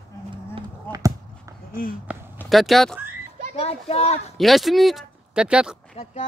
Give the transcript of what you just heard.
4-4. 4-4. Il reste une minute. 4-4. 4-4.